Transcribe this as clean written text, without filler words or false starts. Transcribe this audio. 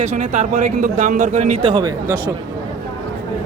শুনে তারপরে কিন্তু দাম দর করে নিতে হবে দর্শক।